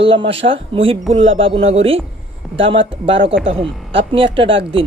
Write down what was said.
আল্লামা শাহ মুহিবুল্লাহ বাবুনগরী দামাত বারাকাতুহুম, আপনি একটা ডাক দিন।